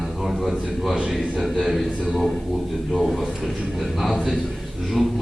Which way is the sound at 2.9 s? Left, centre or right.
Centre.